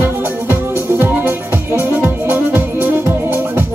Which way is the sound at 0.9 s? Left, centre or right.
Right.